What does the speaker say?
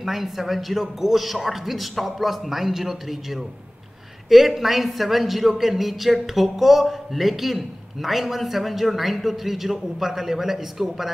8970 go short with stop loss 9030। 8970 के नीचे ठोको, लेकिन 9170 9230 ऊपर का लेवल है, इसके ऊपर।